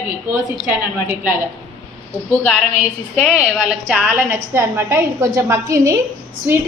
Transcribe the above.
కోసి ఇచ్చాను అనమాట. ఇట్లాగా ఉప్పు కారం వేసిస్తే వాళ్ళకి చాలా నచ్చుతుంది అనమాట. ఇది కొంచెం మక్కింది స్వీట్.